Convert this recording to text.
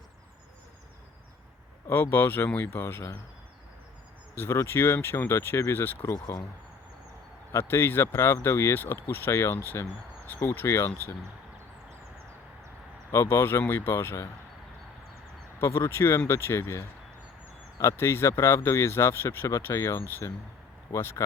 O Boże mój Boże, zwróciłem się do Ciebie ze skruchą, a Tyś zaprawdę jest odpuszczającym, współczującym. O Boże mój Boże, powróciłem do Ciebie, a Tyś zaprawdę jest zawsze przebaczającym, łaskawym.